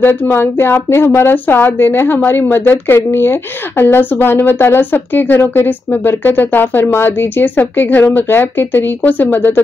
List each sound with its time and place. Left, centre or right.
0.0 s speech: left